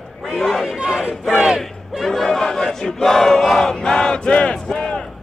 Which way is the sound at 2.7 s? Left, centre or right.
Centre.